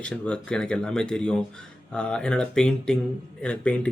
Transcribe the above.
Work எனக்கு எல்லாமே தெரியும். என்னோடய பெயிண்டிங், எனக்கு பெயிண்டிங்.